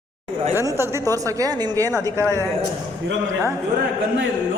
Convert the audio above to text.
Gun ತೆಗ್ದು ತೋರ್ಸೋಕೆ ನಿನ್ಗೇನು ಅಧಿಕಾರ ಇದೆ? ಇವರೇ ಗನ್ನ ಇದು.